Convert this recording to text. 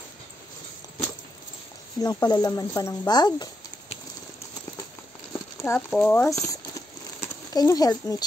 Ilang palalaman pa ng bag. Tapos, can you help me?